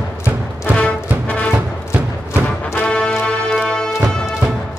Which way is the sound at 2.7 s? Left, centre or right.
Centre.